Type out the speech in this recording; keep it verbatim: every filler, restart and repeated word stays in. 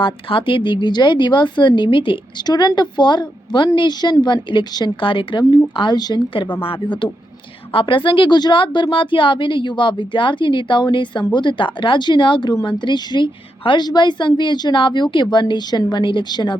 ખાતે દિગ્વિજય દિવસ નિમિત્તે Student for One Nation One Election કાર્યક્રમનું આયોજન કરવામાં આવ્યું હતું. આ પ્રસંગે ગુજરાતભરમાંથી આવેલ યુવા વિદ્યાર્થી નેતાઓને સંબોધતા રાજ્યના ગૃહમંત્રી શ્રી હર્ષભાઈ સંઘવીએ જણાવ્યું કે one nation one election.